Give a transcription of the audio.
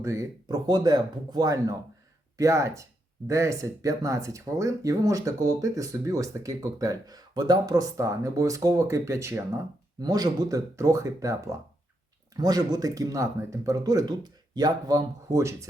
Проходить буквально 5, 10, 15 хвилин, і ви можете колотити собі ось такий коктейль. Вода проста, не обов'язково кип'ячена, може бути трохи тепла, може бути кімнатної температури, тут як вам хочеться.